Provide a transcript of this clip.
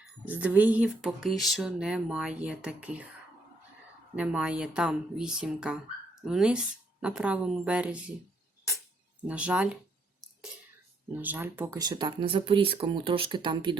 Здвигів поки що немає таких. Немає там вісімка вниз на правому березі. На жаль, поки що так. На Запорізькому трошки там під.